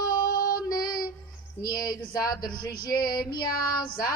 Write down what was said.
Niech zadrży ziemia,